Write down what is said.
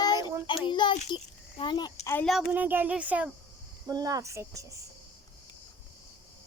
Olmayı unutmayın. 50 like, yani 50 abone gelirse bunu hapsedeceğiz.